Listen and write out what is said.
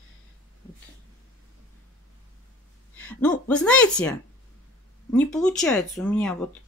Вот. Ну, вы знаете, не получается у меня вот.